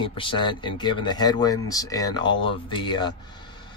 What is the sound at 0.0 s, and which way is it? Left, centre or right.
Speech, centre.